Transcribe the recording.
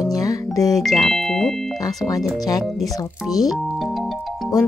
The Japu, langsung aja cek di Shopee.